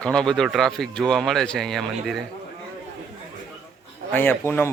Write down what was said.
ઘણો બધો ટ્રાફિક જોવા મળે છે અહીંયા મંદિરે. અહીંયા પૂનમ.